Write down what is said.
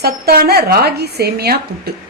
சத்தான ராகி சேமியா புட்டு.